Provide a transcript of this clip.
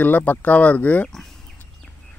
இல்லை, பக்காவாக இருக்குது.